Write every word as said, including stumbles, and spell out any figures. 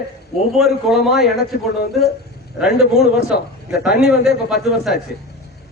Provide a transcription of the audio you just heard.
ஒவ்வொரு குளமா இணைச்சு கொண்டு வந்து ரெண்டு மூணு வருஷம் இந்த தண்ணி வந்து இப்ப பத்து வருஷம் ஆச்சு.